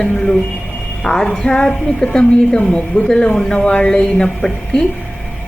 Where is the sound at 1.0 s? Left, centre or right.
Centre.